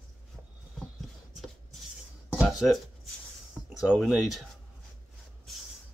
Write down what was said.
That's it. That's all we need.